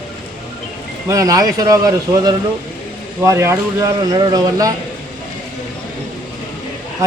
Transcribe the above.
మన నాగేశ్వరరావు గారి సోదరులు వారి అడుగుజాడల్లో నడవడం వల్ల.